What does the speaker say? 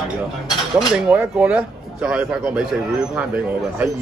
啦。咁另外一個咧就係法國美食會頒俾我嘅，喺。